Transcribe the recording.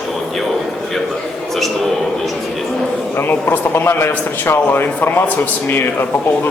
Что он делал и конкретно за что он должен сидеть? Ну, просто банально я встречал информацию в СМИ по поводу.